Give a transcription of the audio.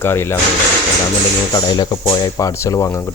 അറിയില്ല. അല്ലാന്നുണ്ടെങ്കിൽ കടയിലൊക്കെ പോയാൽ പാർട്സുകൾ വാങ്ങാൻ കിട്ടും.